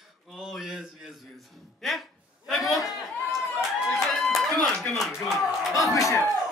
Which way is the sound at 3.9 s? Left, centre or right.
Centre.